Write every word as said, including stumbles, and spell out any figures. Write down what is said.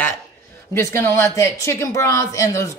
I'm just gonna let that chicken broth and those